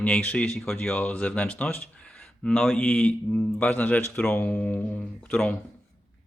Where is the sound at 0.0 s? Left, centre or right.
Centre.